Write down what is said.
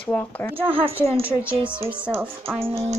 Walker. You don't have to introduce yourself. I mean,